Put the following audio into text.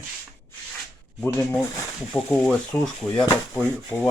Будемо упаковувати сушку. Я так.